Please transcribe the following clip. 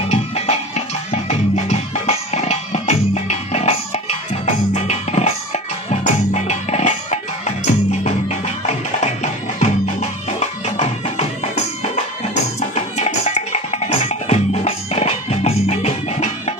(no speech)